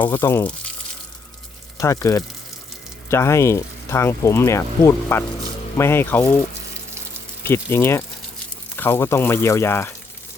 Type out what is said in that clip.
ก็ต้อง ถ้าเกิด จะให้ทางผมเนี่ยพูดปัดไม่ให้เขา ผิดอย่างเงี้ย เขาก็ต้องมาเยียวยา